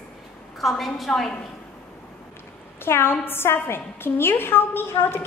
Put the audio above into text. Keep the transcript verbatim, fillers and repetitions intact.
Come and join me. Count seven. Can you help me how to